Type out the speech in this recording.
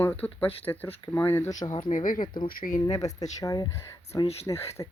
Тут, бачите, трошки має не дуже гарний вигляд, тому що їй не вистачає сонячних таких.